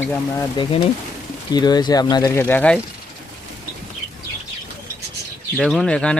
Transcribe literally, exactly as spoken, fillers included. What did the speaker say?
আপনারা দেখে নিন কী রয়েছে, আপনাদেরকে দেখাই। দেখুন এখানে।